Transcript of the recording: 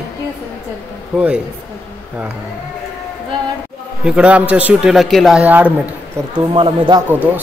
होय, हां हां. इकडं आमच्या शूटीला केलं आहे ॲडमिट, तर तुम्हाला मी दाखवतो.